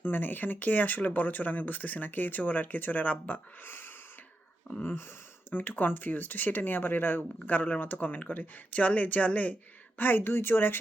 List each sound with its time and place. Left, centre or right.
0.0 s speech: left
3.7 s a sound: left
4.7 s speech: left
10.0 s speech: left